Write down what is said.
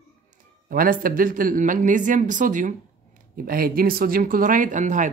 لو أنا استبدلت المغنيسيوم بصوديوم يبقى هيديني sodium chloride and.